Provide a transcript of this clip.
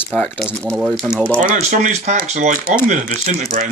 This pack doesn't want to open, hold on. I know, some of these packs are like, I'm going to disintegrate.